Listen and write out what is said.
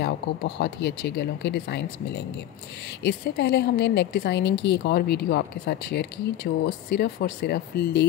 आपको बहुत ही अच्छे गलों के डिज़ाइंस मिलेंगे। इससे पहले हमने नेक डिज़ाइनिंग की एक और वीडियो आपके साथ शेयर की जो सिर्फ़ और सिर्फ।